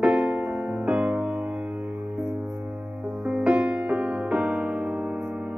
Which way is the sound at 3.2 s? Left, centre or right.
Right.